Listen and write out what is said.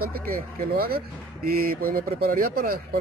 Que lo haga y pues me prepararía para